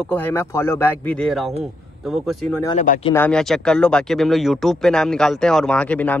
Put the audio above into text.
को भाई मैं फॉलो बैक भी दे रहा हूँ, तो वो कुछ सीन होने वाला है। बाकी नाम यहाँ चेक कर लो, बाकी अभी हम लोग यूट्यूब पे नाम निकालते हैं और वहाँ के भी नाम।